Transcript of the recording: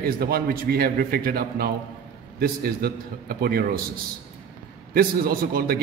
Is the one which we have reflected up now. This is the aponeurosis. This is also called the